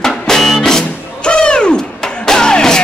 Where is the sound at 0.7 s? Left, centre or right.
Centre.